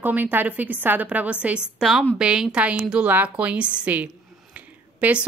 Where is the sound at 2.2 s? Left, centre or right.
Centre.